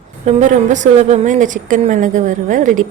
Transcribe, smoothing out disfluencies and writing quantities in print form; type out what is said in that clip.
ரொம்ப ரொம்ப சுலபமாக இந்த சிக்கன் மிளகு வறுவல் ரெடி.